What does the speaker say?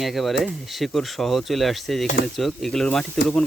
একেবারে শিকড় সহ চলে আসছে যেখানে চোখ, এগুলোর মাটিতে রোপণ।